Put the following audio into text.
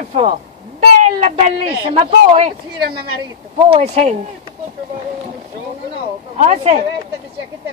Bella, bellissima, poi? Sì, mio marito. Poi senti. No, Ah, sì. Dice che.